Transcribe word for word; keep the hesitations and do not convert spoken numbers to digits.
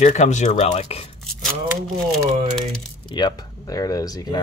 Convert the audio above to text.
Here comes your relic. Oh boy. Yep, there it is. You can